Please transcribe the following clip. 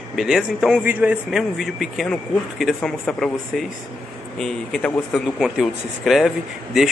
Beleza? Então o vídeo é esse mesmo, um vídeo pequeno, curto, queria só mostrar pra vocês. E quem tá gostando do conteúdo se inscreve, deixa.